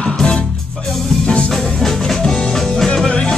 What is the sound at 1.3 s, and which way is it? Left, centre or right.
Music, centre.